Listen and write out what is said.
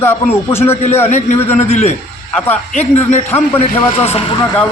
आपण उपोषणं केले, अनेक निवेदनं दिले. आता एक निर्णय ठामपणे ठेवायचा संपूर्ण गाव.